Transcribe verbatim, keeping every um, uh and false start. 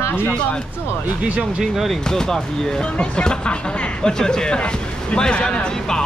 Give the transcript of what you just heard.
去工作。伊去相亲可能做诈欺的。我笑者，麦香鸡堡。